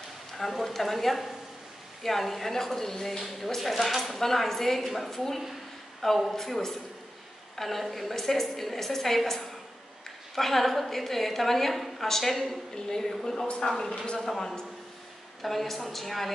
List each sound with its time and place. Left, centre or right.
0.5 s a woman's voice: centre
4.2 s a woman's voice: centre
4.8 s a woman's voice: centre
12.7 s a woman's voice: centre
15.4 s speech: centre